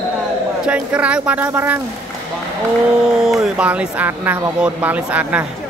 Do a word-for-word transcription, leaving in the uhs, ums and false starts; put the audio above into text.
ចេញក្រៅបាត់ហើយបារាំង។ អូយ បាល់នេះស្អាតណាស់បងប្អូន បាល់នេះស្អាតណាស់។